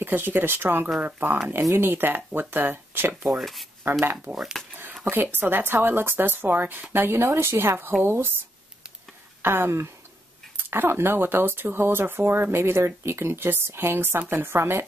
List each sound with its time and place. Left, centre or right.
0.0 s speech: right
3.9 s speech: right
4.6 s a sound: centre
5.1 s speech: right
9.4 s speech: right